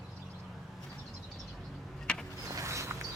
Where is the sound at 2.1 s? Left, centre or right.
Centre.